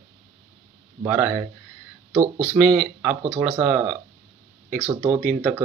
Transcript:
12 है, तो उसमें आपको थोड़ा सा 102-3 तक।